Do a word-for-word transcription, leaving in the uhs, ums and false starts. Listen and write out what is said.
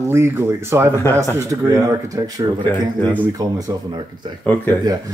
Legally. So I have a master's degree yeah. in architecture, okay, but I can't yes. legally call myself an architect. Okay. Yeah.